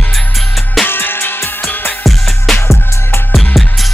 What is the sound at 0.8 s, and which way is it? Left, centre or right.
Music, left.